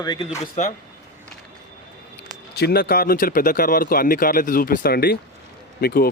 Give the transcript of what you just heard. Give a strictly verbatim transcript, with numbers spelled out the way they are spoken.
Vehicle చూపిస్తా. చిన్న car నుంచి పెద్ద కార్ వరకు అన్ని కార్లు అయితే చూపిస్తానండి మీకు.